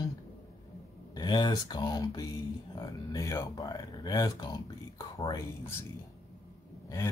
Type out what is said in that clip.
That's gonna be a nail biter. That's gonna be crazy. That